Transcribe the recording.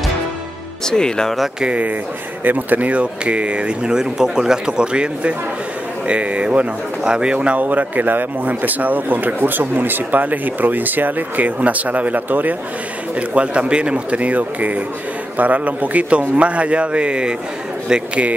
Sí, la verdad que hemos tenido que disminuir un poco el gasto corriente. Bueno, había una obra que la habíamos empezado con recursos municipales y provinciales, que es una sala velatoria, el cual también hemos tenido que pararla un poquito, más allá de que